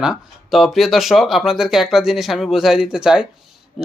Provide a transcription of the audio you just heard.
না। তো প্রিয় দর্শক, আপনাদেরকে একটা জিনিস আমি বুঝাই দিতে চাই।